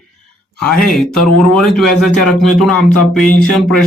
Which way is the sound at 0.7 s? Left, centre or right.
Left.